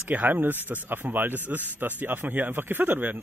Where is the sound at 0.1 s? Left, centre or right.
Right.